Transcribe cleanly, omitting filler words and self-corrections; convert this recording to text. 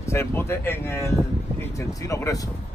Se embute en el intestino grueso.